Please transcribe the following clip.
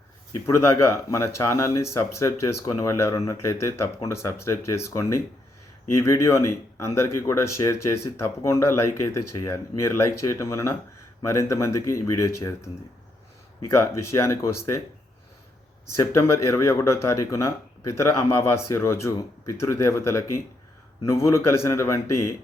ఇప్పుడు దాకా మన ఛానల్ని సబ్స్క్రైబ్ చేసుకున్న వాళ్ళు ఎవరు ఉన్నట్లయితే తప్పకుండా సబ్స్క్రైబ్ చేసుకోండి. ఈ వీడియోని అందరికీ కూడా షేర్ చేసి తప్పకుండా లైక్ అయితే చేయాలి. మీరు లైక్ చేయటం వలన మరింత మందికి ఈ వీడియో చేరుతుంది. ఇక విషయానికి వస్తే, సెప్టెంబర్ 21వ తారీఖున పితర అమావాస్య రోజు పితృదేవతలకి నువ్వులు కలిసినటువంటి